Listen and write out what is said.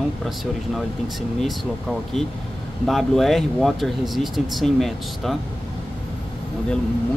Para ser original ele tem que ser nesse local aqui. WR Water Resistant 100 metros, tá? Modelo muito